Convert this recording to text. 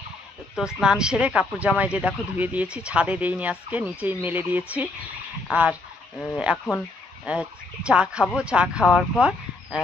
তো স্নান সেরে কাপড় জামাই যে দেখো ধুয়ে দিয়েছি, ছাদে দেইনি আজকে, নিচেই মেলে দিয়েছি। আর এখন চা খাবো, চা খাওয়ার পর।